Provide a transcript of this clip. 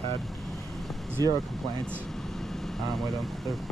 Had zero complaints with them. They're